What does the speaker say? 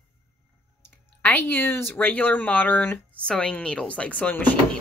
I use regular modern sewing needles, like sewing machine needles.